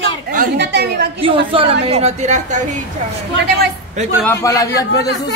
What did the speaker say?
Quítate de mi banquito. Y un solo me vino a tirar esta bicha. Quítate, pues. El que va para la vía pierde su